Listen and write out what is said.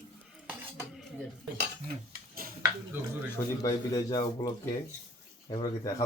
সজীব ভাই বিদায় যাওয়া উপলক্ষে এবার কি।